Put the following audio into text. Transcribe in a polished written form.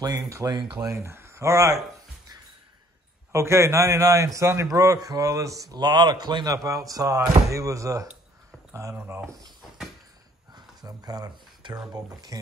Clean, clean, clean. All right. Okay, 99 Sunnybrook. Well, there's a lot of cleanup outside. He was a, I don't know, some kind of terrible mechanic.